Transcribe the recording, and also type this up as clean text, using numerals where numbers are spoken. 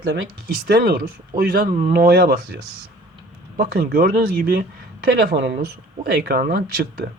Resetlemek istemiyoruz. O yüzden No'ya basacağız. Bakın, gördüğünüz gibi telefonumuz o ekrandan çıktı.